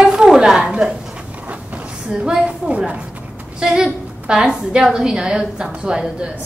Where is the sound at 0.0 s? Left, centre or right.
Centre.